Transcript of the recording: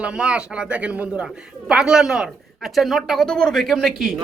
মাশাআল্লাহ, দেখেন বন্ধুরা পাগলা নর। আচ্ছা নরটা কত পড়বে কেমনে কি?